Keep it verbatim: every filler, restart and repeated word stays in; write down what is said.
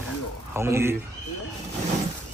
红鱼。